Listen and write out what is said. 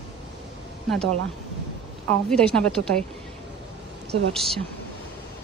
Na dole. O, widać nawet tutaj. Zobaczcie.